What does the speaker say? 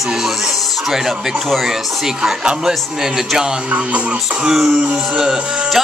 Is straight up Victoria's Secret. I'm listening to John Spoon's.